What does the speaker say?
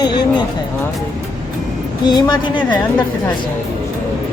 એમ નહીં થાય. એમાંથી નહીં થાય, અંદરથી થશે.